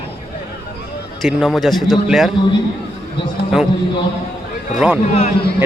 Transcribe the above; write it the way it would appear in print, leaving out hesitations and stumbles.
3 নম্বর জার্সিতে প্লেয়ার এবং রন।